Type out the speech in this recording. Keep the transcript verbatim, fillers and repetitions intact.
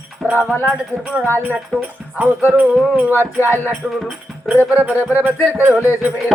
రవ్వలాంటి తిరుపులు రాలినట్టు అవసరం వచ్చి ఆలినట్టు రెపరెప రెపరెప తిరుకలు లేచిపోయి.